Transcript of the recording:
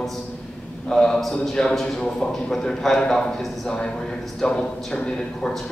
So the geometries are a little funky, but they're patterned off of his design, where you have this double terminated quartz.